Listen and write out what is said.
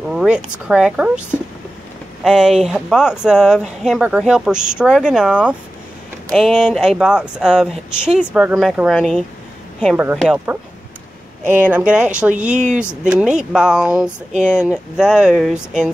Ritz crackers, a box of Hamburger Helper Stroganoff, and a box of cheeseburger macaroni Hamburger Helper. And I'm going to actually use the meatballs in those.